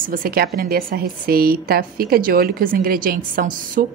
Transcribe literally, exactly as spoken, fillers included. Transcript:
Se você quer aprender essa receita, fica de olho que os ingredientes são super